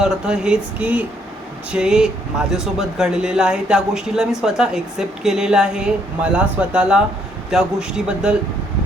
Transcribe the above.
अर्थ हेच की जे माझ्यासोबत घडलेलं आहे त्या गोष्टीला मी स्वतः एक्सेप्ट केलेलं आहे. मला स्वतःला त्या गोष्टीबद्दल.